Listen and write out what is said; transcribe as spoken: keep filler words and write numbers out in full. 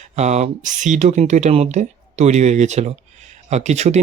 সিডও কিন্তু এটার মধ্যে তৈরি হয়ে গেছিলো। কিছুদিন।